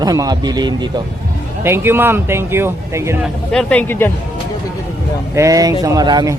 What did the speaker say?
Mga bilihin dito. Thank you, ma'am. Thank you. Thank you naman. Sir, thank you dyan. Thanks na marami.